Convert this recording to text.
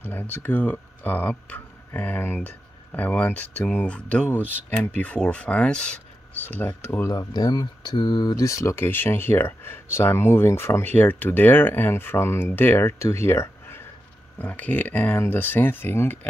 Let's go up, and I want to move those MP4 files, select all of them, to this location here. So I'm moving from here to there and from there to here. Okay, and the same thing